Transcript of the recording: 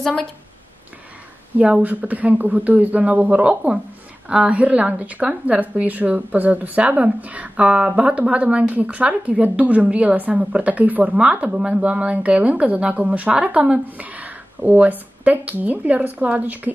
За мить. Я вже потихеньку готуюсь до Нового року. Гірляндочка, зараз повішую позаду себе. Багато-багато маленьких шариків. Я дуже мріяла саме про такий формат, аби в мене була маленька ялинка з однаковими шариками. Ось такі для розкладочки.